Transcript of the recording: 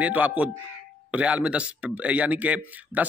तो आपको रियाल में 10 यानी कि 10।